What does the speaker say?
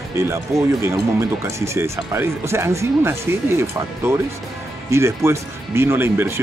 El apoyo que en algún momento casi se desaparece. O sea, han sido una serie de factores y después vino la inversión.